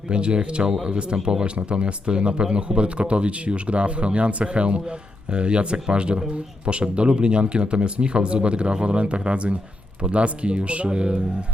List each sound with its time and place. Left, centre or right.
0.1 s speech: right